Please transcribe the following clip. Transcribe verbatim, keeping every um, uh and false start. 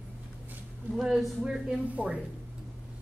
Was we're imported.